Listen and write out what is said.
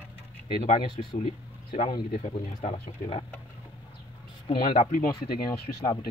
E nou pa gen switch sou li. Se pa mwen menm ki te fè premye enstalasyon ki te la. Pou mwen, li ta pli bon si te gen yon switch la pou te.